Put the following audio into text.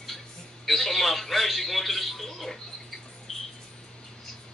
It's from my friend. She going to the store.